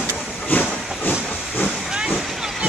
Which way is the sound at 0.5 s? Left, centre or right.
Left.